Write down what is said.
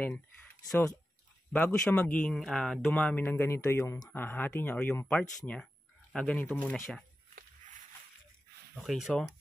So, bago siya maging dumami ng ganito yung hati niya or yung parts niya, ganito muna siya. Okay, so